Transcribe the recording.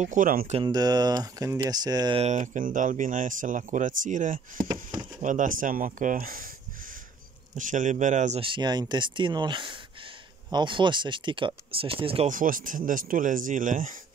Bucurăm când albina iese la curățire. Vă dați seama că își eliberează și ea intestinul. Au fost, să știți că au fost destule zile.